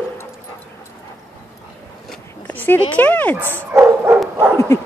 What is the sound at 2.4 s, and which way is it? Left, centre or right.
Speech, left.